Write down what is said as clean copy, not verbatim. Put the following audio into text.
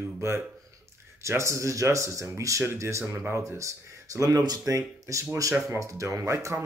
But justice is justice, and we should have did something about this. So let me know what you think. It's your boy Chef from Off the Dome. Like, comment.